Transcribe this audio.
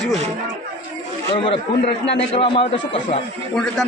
બરોબર, પુનર્રચના નહીં કરવામાં આવે તો શું કરશો આપ? પુનરચના.